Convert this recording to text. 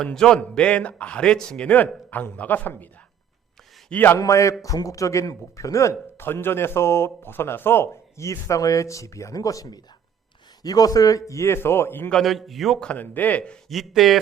던전 맨 아래층에는 악마가 삽니다. 이 악마의 궁극적인 목표는 던전에서 벗어나서 이 세상을 지배하는 것입니다. 이것을 이해해서 인간을 유혹하는데 이때